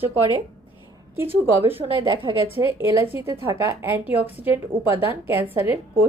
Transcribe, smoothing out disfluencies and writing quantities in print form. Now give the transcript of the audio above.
করে। কিছু গবেষণায় দেখা গেছে এলাচিতে থাকা অ্যান্টিঅক্সিডেন্ট উপাদান ক্যান্সারের কোষ।